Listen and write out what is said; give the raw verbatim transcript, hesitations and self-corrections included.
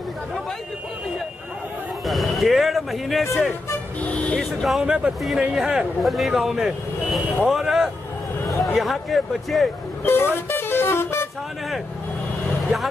डेढ़ महीने से इस गांव में बत्ती नहीं है, पल्ली गांव में, और यहाँ के बच्चे रोज परेशान हैं। यहाँ।